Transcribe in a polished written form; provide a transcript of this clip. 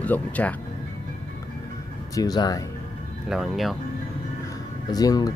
Rộng chạc, chiều dài là bằng nhau. Riêng.